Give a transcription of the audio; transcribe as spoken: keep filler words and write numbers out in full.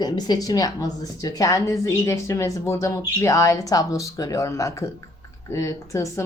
Bir seçim yapmanızı istiyor. Kendinizi iyileştirmenizi, burada mutlu bir aile tablosu görüyorum ben. Tılsım.